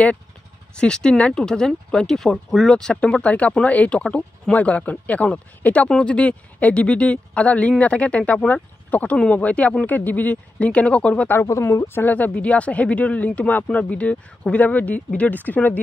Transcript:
Date 16/9/2024, 16 September তাৰিখে আপোনাৰ এই টকাটো সোমাই গ'ল একাউণ্টত। এতিয়া আপোনাৰ যদি এই DBT আধাৰ লিংক নাথাকে, তেন্তে আপোনাৰ টকাটো নোসোমাব। এতিয়া আপোনালোকে DBT link কেনেকৈ কৰিব, তাৰ ওপৰতো মোৰ চেনেলত এটা ভিডিঅ' আছে। সেই ভিডিঅ'ৰ লিংকটো মই আপোনাৰ ভিডিঅ' সুবিধাৰ বাবে ভিডিঅ' ডিছক্ৰিপশ্যনত দি।